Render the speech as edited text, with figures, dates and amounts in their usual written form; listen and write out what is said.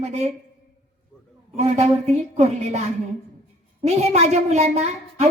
मध्ये बोर्डावरती कोरलेलं आहे. मी हे माझ्या मुलांना.